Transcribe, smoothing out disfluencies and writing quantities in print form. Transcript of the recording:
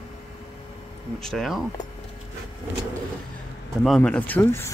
Which they are. The moment of truth.